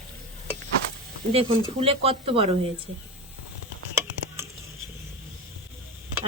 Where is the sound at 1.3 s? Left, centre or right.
Centre.